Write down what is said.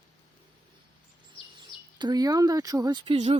Троянда чогось.